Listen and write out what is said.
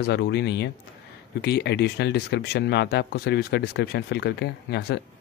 ज़रूरी नहीं है, क्योंकि एडिशनल डिस्क्रिप्शन में आता है, आपको सिर्फ इसका डिस्क्रिप्शन फिल करके यहाँ से।